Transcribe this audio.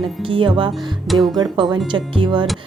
नक्की यावा देवगड पवनचक्कीवर.